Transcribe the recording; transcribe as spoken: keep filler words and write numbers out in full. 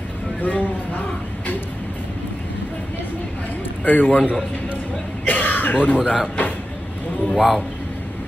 ए वान छ, बहुत मजा आयो। वाउ।